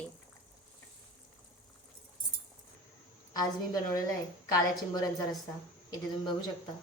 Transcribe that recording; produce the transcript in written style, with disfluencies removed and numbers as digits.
आज मी बनवलेला आहे काळ्या चिंबोऱ्यांचा रस्सा. इथे तुम्ही बघू शकता.